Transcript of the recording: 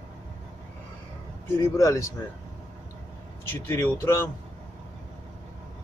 Перебрались мы в 4 утра.